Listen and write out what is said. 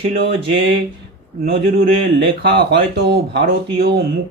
ছিল যে নজরুলের লেখা হয়তো ভারতীয়।